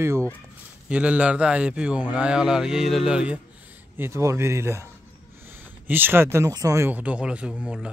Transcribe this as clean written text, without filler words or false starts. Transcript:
Yo'q. Yelinlarda aybi yo'q. Mana oyoqlariga, yelinlarga e'tibor beringlar. Hech qayerda nuqson yo'q, xudo xolasa bu mollar.